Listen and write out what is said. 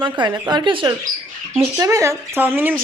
Kaynaklı. Arkadaşlar, muhtemelen tahminimce.